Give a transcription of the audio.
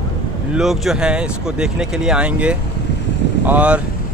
लोग जो हैं इसको देखने के लिए आएंगे और।